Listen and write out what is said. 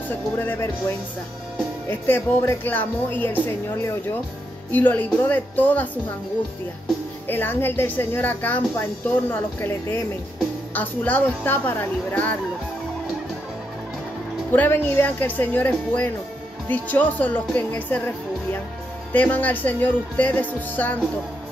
Se cubre de vergüenza. Este pobre clamó y el Señor le oyó y lo libró de todas sus angustias. El ángel del Señor acampa en torno a los que le temen. A su lado está para librarlos. Prueben y vean que el Señor es bueno. Dichosos los que en él se refugian. Teman al Señor ustedes, sus santos.